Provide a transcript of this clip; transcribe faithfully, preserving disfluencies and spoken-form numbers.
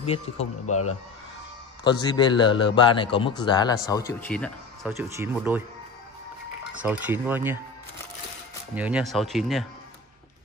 Biết chứ không lại bảo là con gi bê lờ lờ ba này có mức giá là sáu triệu chín ạ, sáu triệu chín một đôi. sáu chín các bác nhé. Nhớ nhá, sáu chín nhá.